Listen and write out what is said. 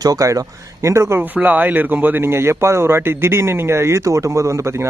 Choke ஆகிடும். Intercooler ஃபுல்லாக oil இருக்கும்போது நீங்கள் எப்பாவது ஒரு வாட்டி திடீர்னு நீங்கள் இழுத்து ஓட்டும் போது வந்து பார்த்தீங்கன்னா